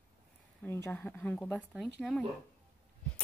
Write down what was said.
A gente já arrancou bastante, né, mãe?